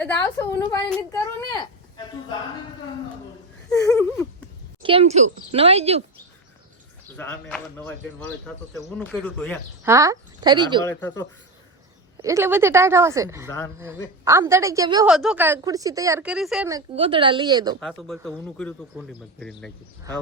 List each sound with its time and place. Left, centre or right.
0.0 s speech: centre
3.7 s speech: centre
4.8 s speech: centre
7.2 s speech: centre
9.8 s a woman's voice: centre
10.8 s speech: centre
12.2 s a woman's voice: centre
15.0 s a woman's voice: centre
16.9 s a woman's voice: centre
17.7 s speech: centre